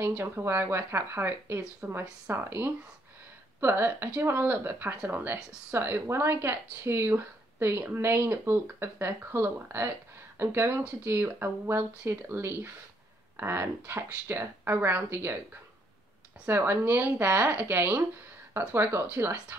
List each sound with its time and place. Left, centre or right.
0.0 s speech: right
16.4 s speech: right